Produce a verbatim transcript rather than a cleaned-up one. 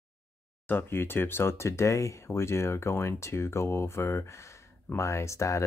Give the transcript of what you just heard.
What's up, YouTube? So today we are going to go over my status.